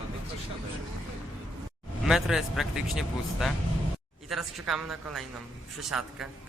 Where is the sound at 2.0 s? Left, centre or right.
Centre.